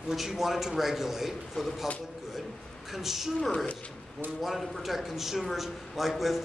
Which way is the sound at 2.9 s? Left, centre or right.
Centre.